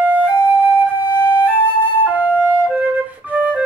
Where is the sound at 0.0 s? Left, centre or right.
Right.